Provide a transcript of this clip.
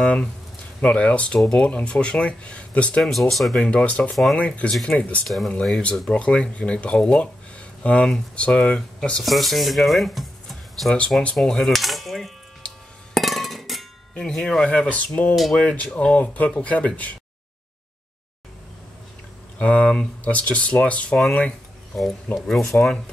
Not our store-bought, unfortunately. The stem's also been diced up finely, because you can eat the stem and leaves of broccoli. You can eat the whole lot. So that's the first thing to go in. So that's one small head of broccoli. In here I have a small wedge of purple cabbage. That's just sliced finely. Well, not real fine,